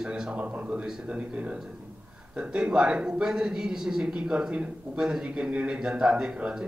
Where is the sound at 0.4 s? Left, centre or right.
Right.